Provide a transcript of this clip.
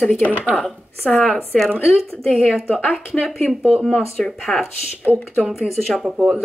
Vilka de är. Så här ser de ut. Det heter Acne Pimple Master Patch och de finns att köpa på.